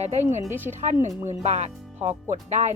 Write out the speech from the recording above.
ได้เงินดิจิทัล 10,000 บาท พอกดได้